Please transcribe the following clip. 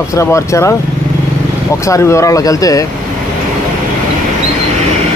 Subscribe our channel. ఒకసారి వివరాల్లోకి వెళ్తే.